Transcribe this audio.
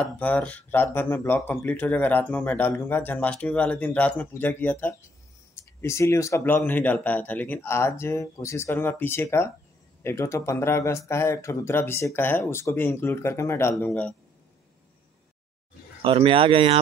रात भर में ब्लॉग कंप्लीट हो जाएगा, रात में मैं डाल दूँगा। जन्माष्टमी वाले दिन रात में पूजा किया था, इसीलिए उसका ब्लॉग नहीं डाल पाया था, लेकिन आज कोशिश करूँगा पीछे का एक तो 15 अगस्त का है, एक तो रुद्राभिषेक का है, उसको भी इंक्लूड करके मैं डाल दूँगा। और मैं आ गया यहाँ।